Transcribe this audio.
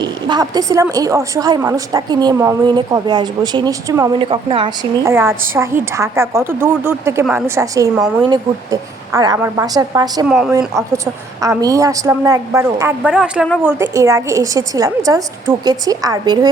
ভাবতেছিলাম এই অসহায় মানুষটাকে নিয়ে মমইনে কবে আসবো। সে নিশ্চয়ই মমইনে কখনো আসেনি। রাজশাহী, ঢাকা, কত দূর দূর থেকে মানুষ আসে এই মমইনে ঘুরতে, আর আমার বাসার পাশে মমইন, অথচ আমিই আসলাম না একবারও। একবারও আসলাম না বলতে এর আগে এসেছিলাম, জাস্ট ঢুকেছি আর বের হয়ে।